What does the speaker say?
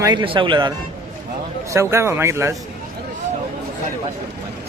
मागितलं शाहूला दादा? शाहू काय भाव मागितला आज?